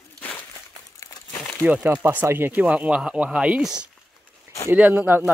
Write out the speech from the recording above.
Aqui, ó, tem uma passagem aqui, uma raiz. Ele é na